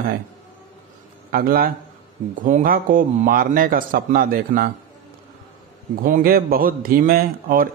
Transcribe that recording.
है। अगला, घोंघा को मारने का सपना देखना। घोंघे बहुत धीमे और